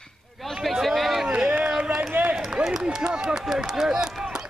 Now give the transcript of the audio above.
Yeah, Redneck! Way to be tough up there, Kurt.